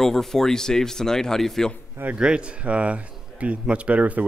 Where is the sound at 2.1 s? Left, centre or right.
Centre.